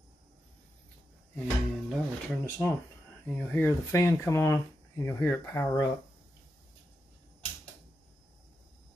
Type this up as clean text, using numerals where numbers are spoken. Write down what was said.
And I will turn this on. And you'll hear the fan come on and you'll hear it power up.